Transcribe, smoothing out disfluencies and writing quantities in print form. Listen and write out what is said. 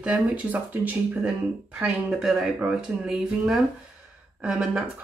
Them, which is often cheaper than paying the bill outright and leaving them. And that's